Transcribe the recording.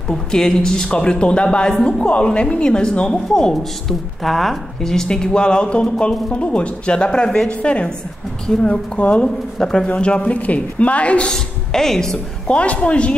Porque a gente descobre o tom da base no colo, né, meninas? Não no rosto, tá? A gente tem que igualar o tom do colo com o tom do rosto. Já dá pra ver a diferença. Aqui no meu colo, dá pra ver onde eu apliquei. Mas é isso. Com a esponjinha.